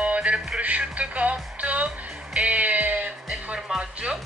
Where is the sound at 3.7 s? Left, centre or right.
Right.